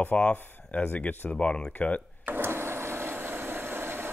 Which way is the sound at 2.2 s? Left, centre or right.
Right.